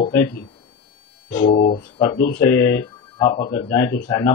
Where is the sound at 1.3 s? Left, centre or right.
Left.